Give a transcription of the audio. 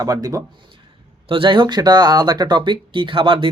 খাবার দিব। তো যাই হোক, সেটা আলাদা একটা টপিক, কি খাবার।